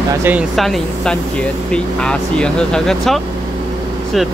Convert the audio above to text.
来，先303节 DRC 颜色这个车是。